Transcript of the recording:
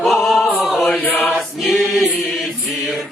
Ясні зірки.